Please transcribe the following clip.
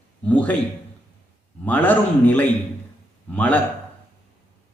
முகை மலரும் நிலை மலர்.